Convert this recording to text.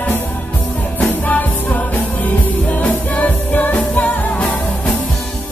Tonight's gonna be a good, good night.